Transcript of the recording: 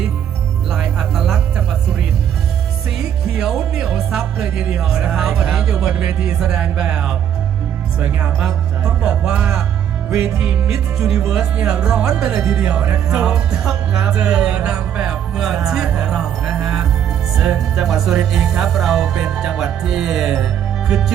ลายอัตลักษณ์จังหวัดสุรินทร์สีเขียวเหนียวซับเลยทีเดียวนะครับ ใช่ครับ วันนี้อยู่บนเวทีแสดงแบบสวยงามมาก ใช่ครับ ต้องบอกว่าเวที Miss Universe เนี่ยร้อนไปเลยทีเดียวนะครับ ถูกต้องครับ เจอนางแบบมืออาชีพของเรานะฮะ ซึ่งจังหวัดสุรินทร์เองครับ เราเป็นจังหวัดที่ขึ้น